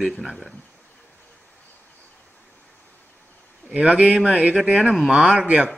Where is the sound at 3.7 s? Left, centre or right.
Right.